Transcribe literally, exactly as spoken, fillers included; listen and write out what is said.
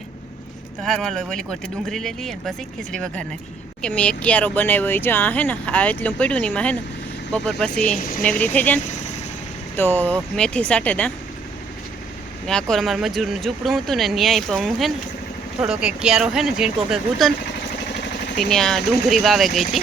તો હારું હાલો, ઓલી કોરથી ડુંગળી લઈ લઈએ ને પછી ખીચડી વઘાર નાખીએ. કે મેં એક ક્યારો બનાવ્યો હોય જો આ હે ને, આ એટલું પડ્યું ને એમાં હે ને બપોર પછી નેવરી થઈ જાય ને તો મેથી સાટે દા. ને આખો અમારે મજૂરનું ઝૂંપડું હતું ને ન્યાય પણ હું હે ને થોડોક એક ક્યારો હે ને ઝીણકો કંઈક હતો ને તે ત્યાં ડુંગળી વાવે ગઈ હતી.